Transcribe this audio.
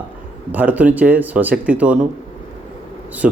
భరతునిచే స్వశక్తితోనూ.